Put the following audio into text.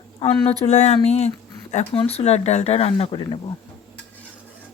অন্য চুলায় আমি এখন ছোলার ডালটা রান্না করে নেব।